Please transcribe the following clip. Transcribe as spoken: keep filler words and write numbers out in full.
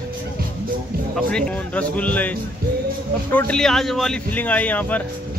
अपने रसगुल्ले, और टोटली आज वाली फीलिंग आई यहाँ पर।